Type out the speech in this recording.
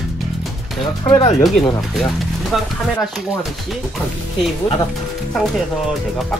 제가 카메라를 여기 넣어놨고요. 일반 카메라 시공하듯이 녹화기, 케이블, 아답터 상태에서 제가